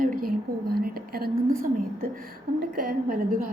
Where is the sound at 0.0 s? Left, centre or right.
Right.